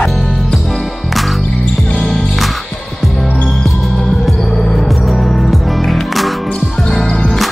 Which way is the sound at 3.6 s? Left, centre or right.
Centre.